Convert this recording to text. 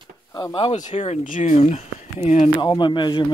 I was here in June, and all my measurements.